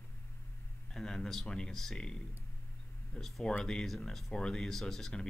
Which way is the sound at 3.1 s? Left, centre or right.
Centre.